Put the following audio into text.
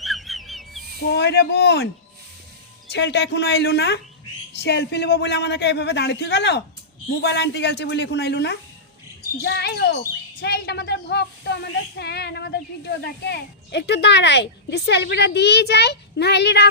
কই রে বোন, ছেলেটা এখনো এলো না? সেলফি নেবো বলে আমাদেরকে এভাবে দাঁড়িয়ে গেল, মোবাইল আনতে গেছে বলে এখন এলো না। যাই হোক, ছেলেটা আমাদের ভক্ত, আমাদের ফ্যান, আমাদের ভিডিও দেখে। একটু দাঁড়াই, যে সেলফিটা দিয়ে যায়, নাহলে রাগ।